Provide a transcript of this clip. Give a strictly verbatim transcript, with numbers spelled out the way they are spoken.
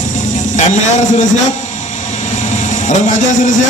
M R sudah siap? Remaja sudah siap?